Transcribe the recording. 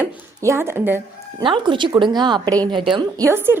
யார் அந்த நாள் குறித்து கொடுங்க அப்படின்னதும் யோசியர்.